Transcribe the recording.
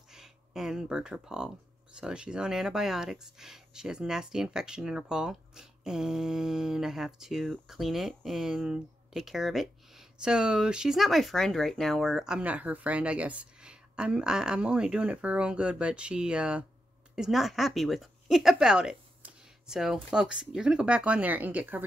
and burnt her paw. So she's on antibiotics. She has nasty infection in her paw, and I have to clean it and take care of it. So she's not my friend right now, or I'm not her friend, I guess. I'm only doing it for her own good, but she is not happy with me about it. So, folks, you're going to go back on there and get covered.